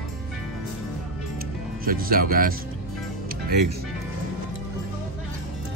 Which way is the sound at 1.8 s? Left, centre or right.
Right.